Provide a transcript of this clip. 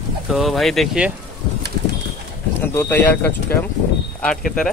तो भाई देखिए दो तैयार कर चुके हैं हम आर्ट की तरह।